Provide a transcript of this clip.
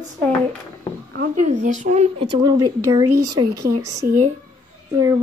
Say, I'll do this one. It's a little bit dirty, so you can't see it very